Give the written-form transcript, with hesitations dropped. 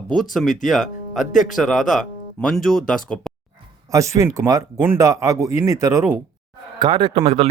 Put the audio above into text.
Booth ಸಮಿತಿಯ ಅಧ್ಯಕ್ಷರಾದ ಮಂಜು ದಾಸ್ಕೊಪ್ಪ, ಅಶ್ವಿನ್ ಕುಮಾರ್ ಗುಂಡಾ ಹಾಗೂ ಇನ್ನಿತರರು ಕಾರ್ಯಕ್ರಮದಲ್ಲಿ.